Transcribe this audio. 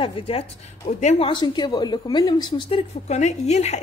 فيديوهات قدام. وعشان كده بقول لكم اللي مش مشترك في القناة يلحق.